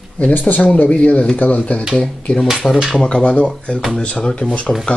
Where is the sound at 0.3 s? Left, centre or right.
Left.